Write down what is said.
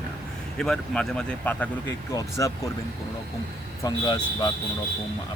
এবার মাঝে মাঝে পাতাগুলোকে একটু অবজার্ভ করবেন, কোনো রকম ফাঙ্গাস বা কোনো রকম।